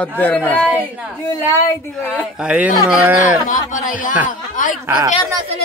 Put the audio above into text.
Paterna. July, digo yo. Ahí no es. Más para allá. Ay, Paterna se le